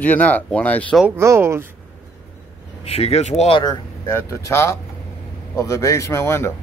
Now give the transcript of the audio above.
You not, when I soak those, she gets water at the top of the basement window.